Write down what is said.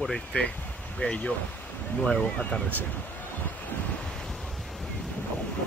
Por este bello nuevo atardecer.